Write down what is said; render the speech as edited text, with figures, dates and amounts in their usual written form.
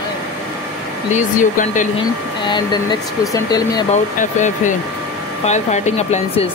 Please you can tell him. And the next question, tell me about FFA, firefighting appliances.